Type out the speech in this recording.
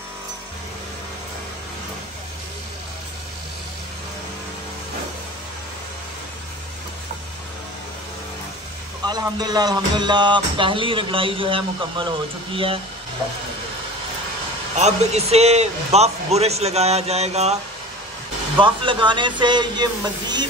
अल्हम्दुलिल्लाह अल्हम्दुलिल्लाह पहली रगड़ाई जो है मुकम्मल हो चुकी है। अब इसे बफ बुरश लगाया जाएगा। बफ लगाने से ये मज़ीद।